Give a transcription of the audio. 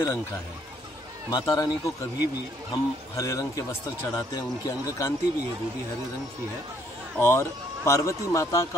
रंग का है। माता रानी को कभी भी हम हरे रंग के वस्त्र चढ़ाते हैं, उनकी अंगकांति भी है, वो भी हरे रंग की है। और पार्वती माता का।